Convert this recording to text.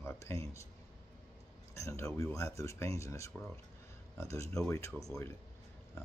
Our pains. And we will have those pains in this world. There's no way to avoid it.